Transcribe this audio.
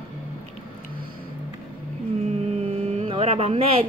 Ora va meglio.